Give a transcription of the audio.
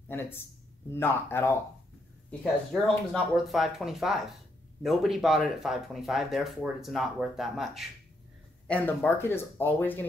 And it's not at all. Because your home is not worth 525. Nobody bought it at 525, therefore it's not worth that much. And the market is always going to